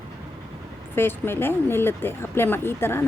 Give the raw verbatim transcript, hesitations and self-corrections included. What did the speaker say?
Face ಮೇಲೆ ನಿಲ್ಲುತ್ತೆ. Apply ಮಾಡಿ ಈ ಥರ.